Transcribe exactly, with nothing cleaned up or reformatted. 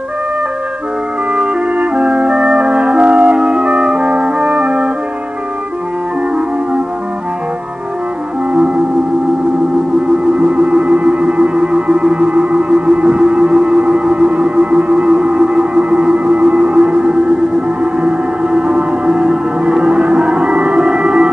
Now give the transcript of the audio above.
(no speech)